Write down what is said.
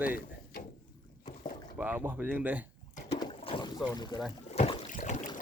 ได้ปลาบ่ เป็นจั่งใด รอบเช้านี่ก็ได้